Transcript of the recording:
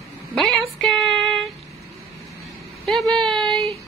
Bye, Aska. Bye-bye.